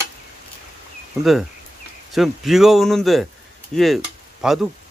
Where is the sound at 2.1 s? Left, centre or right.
Centre.